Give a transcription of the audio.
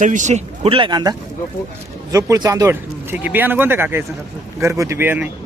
2600. कुठला आहे कांदा? जोपूळ चांदवड. ठीक आहे. बियाणं कोणतं काकायचं? घरगुती बियाणं आहे.